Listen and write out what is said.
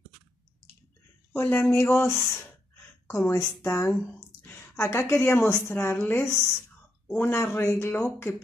Hola amigos, ¿cómo están? Acá quería mostrarles un arreglo que